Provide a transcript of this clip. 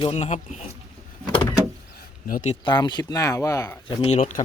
ยนต์นะครับ เดี๋ยวติดตามคลิปหน้าว่าจะมีรถคัน